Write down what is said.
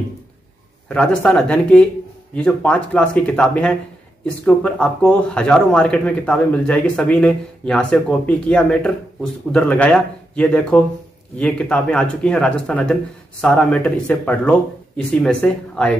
राजस्थान अध्ययन की ये जो 5 क्लास की किताबें हैं, इसके ऊपर आपको हजारों मार्केट में किताबें मिल जाएगी। सभी ने यहाँ से कॉपी किया मैटर, उस उधर लगाया। ये देखो ये किताबें आ चुकी हैं राजस्थान अध्ययन, सारा मैटर इसे पढ़ लो, इसी में से आएगा।